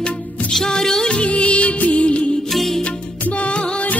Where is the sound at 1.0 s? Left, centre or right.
Left.